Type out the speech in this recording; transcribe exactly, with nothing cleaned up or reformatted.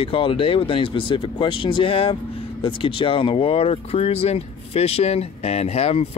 A call today with any specific questions you have. Let's get you out on the water, cruising, fishing, and having fun.